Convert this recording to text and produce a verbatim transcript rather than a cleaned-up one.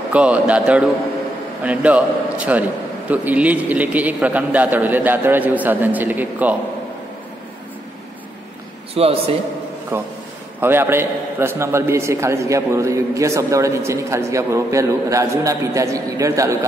ક દાંતરડું અને ડ છરી. તો ઇલીજ એટલે કે એક પ્રકારનું દાંતરડું, એટલે દાંતરડા જેવું સાધન છે, એટલે કે ક. શું આવશે? ક. હવે આપણે પ્રશ્ન નંબર બે છે, ખાલી જગ્યા પૂરો. તો યોગ્ય શબ્દ વડે નીચેની ખાલી જગ્યા પૂરો. પહેલું, રાજુના પિતાજી ઈડર તાલુકા.